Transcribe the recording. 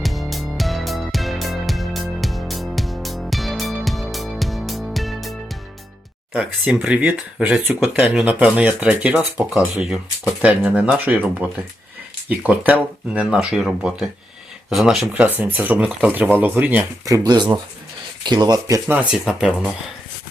Так, всім привіт. Вже цю котельню, напевно, я третій раз показую. Котельня не нашої роботи. І котел не нашої роботи. За нашим кресленням це зроблений котел тривалого горіння приблизно кіловат 15, напевно.